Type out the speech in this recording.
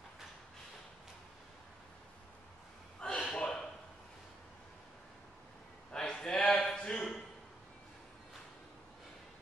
Good. 1. Nice, Dev. 2.